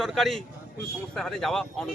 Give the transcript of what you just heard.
সরকারি কোন সংস্থার হাতে যাওয়া অনুচিত।